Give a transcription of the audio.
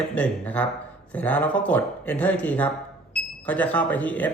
F1 นะครับ เสร็จแล้วเราก็กด Enter อีกทีครับ ก็จะเข้าไปที่ F